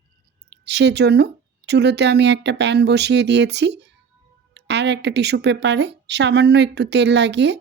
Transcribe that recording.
সেজন্য চুলোতে আমি একটা প্যান বসিয়ে দিয়েছি আর একটা টিস্যু পেপারে সামান্য একটু তেল লাগিয়ে।